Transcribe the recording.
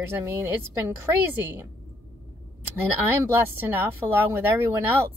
I mean, it's been crazy. And I'm blessed enough, along with everyone else.